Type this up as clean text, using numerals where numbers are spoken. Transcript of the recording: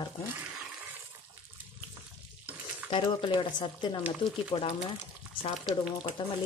இருக்கும். கருவேப்பிலையோட சத்து நம்ம தூக்கி போடாமல் சாப்பிட்டுடுவோம். கொத்தமல்லி.